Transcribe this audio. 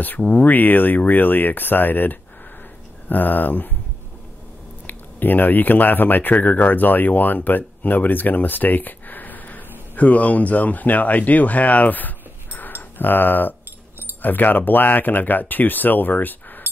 Really, really excited. You know, you can laugh at my trigger guards all you want, but nobody's going to mistake who owns them. Now, I do have, I've got a black and I've got two silvers.